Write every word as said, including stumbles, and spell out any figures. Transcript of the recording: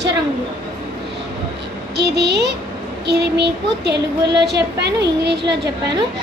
రంగు. ఇది ఇది మీకు తెలుగులో చెప్పాను, ఇంగ్లీష్లో చెప్పాను.